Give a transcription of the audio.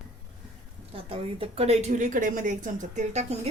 आता इथं कढई ठेवली, कढईमध्ये एक चमचा तेल टाकून.